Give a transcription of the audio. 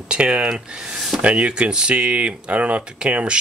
10, and you can see, I don't know if the camera's